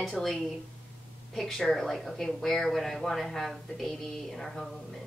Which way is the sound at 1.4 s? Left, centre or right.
Centre.